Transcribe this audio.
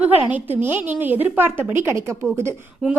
அனைத்துமே நீங்க எதிர்பார்த்தபடி கிடைக்க போகுது. உங்க